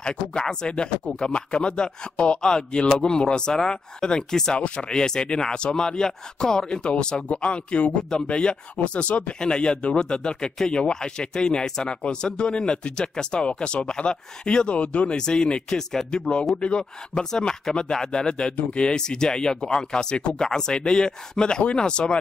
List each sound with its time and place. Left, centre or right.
0.0 s speech: left
4.6 s speech: left
15.1 s speech: left